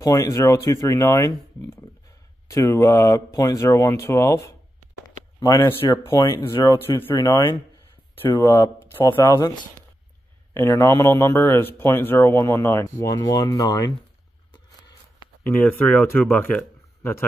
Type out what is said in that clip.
0.0239 to 0.0112 minus your 0.0239 to 12 thousandths, and your nominal number is 0.0119. 119. You need a 302 bucket. That's how